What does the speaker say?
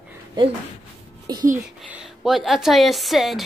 What Ataya said.